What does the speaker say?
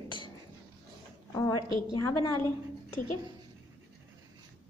और एक यहाँ बना लें, ठीक है।